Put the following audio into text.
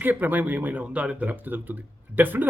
ప్రమేయం ఏమైనా ఉందా అనేది దర్యాప్తు జరుగుతుంది. డెఫినెట్గా.